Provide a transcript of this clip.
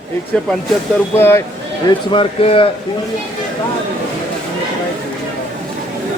175 रुपये, H mark.